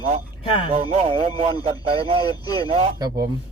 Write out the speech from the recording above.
เนาะ ค่ะ เว้านัวหัวม่วนกันไปเนาะ เอฟซีเนาะ ครับผม